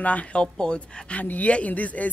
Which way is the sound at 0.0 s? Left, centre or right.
Left.